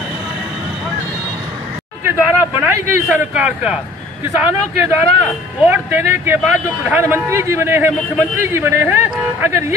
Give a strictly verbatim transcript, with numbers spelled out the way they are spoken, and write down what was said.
के द्वारा बनाई गई सरकार का, किसानों के द्वारा वोट देने के बाद जो प्रधानमंत्री जी बने हैं, मुख्यमंत्री जी बने हैं, अगर ये।